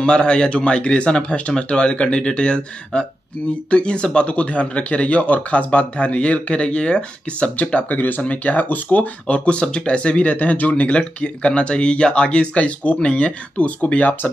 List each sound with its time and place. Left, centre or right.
0.0 s speech: left
10.3 s speech: left